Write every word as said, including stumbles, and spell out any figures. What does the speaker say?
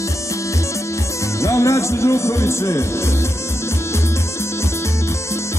Za braću Đukoviće.